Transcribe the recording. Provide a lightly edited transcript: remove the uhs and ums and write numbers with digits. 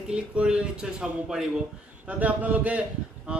Click কৰিলে নিশ্চয় চাব পাৰিব। তাতে আপোনালোকে।